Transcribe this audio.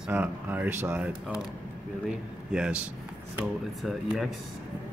I already saw it. Oh, really? Yes. So it's a EX?